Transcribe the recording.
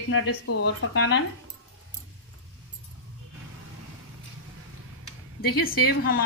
1 minute इसको और पकाना है। देखिए सेब हम।